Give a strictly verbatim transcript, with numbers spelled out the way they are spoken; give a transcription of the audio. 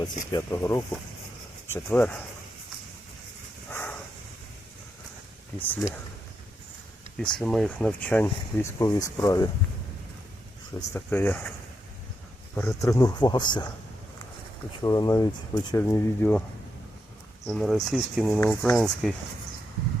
двадцять п'ятого року, четвер. Після, після моїх навчань в військовій справі. Щось таке я перетренувався. Вчора навіть вечірнє відео не на російській, не на українській.